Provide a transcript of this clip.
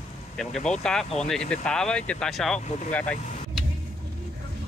Temos que voltar onde a gente estava e tentar achar outro lugar para ir.